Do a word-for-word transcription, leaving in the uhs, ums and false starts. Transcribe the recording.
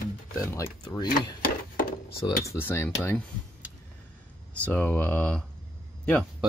Been like three, so that's the same thing. So, uh, yeah, but.